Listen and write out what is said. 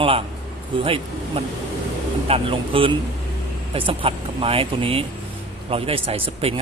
ล่าง คือให้มันดันลงพื้น ไปสัมผัสกับไม้ตัวนี้ เราจะได้ใส่สปริง